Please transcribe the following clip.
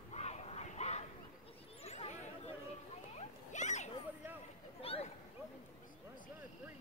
Nobody out. Okay. Run, run, three.